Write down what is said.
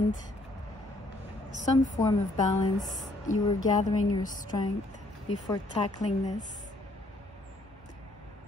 Some form of balance. You were gathering your strength before tackling this.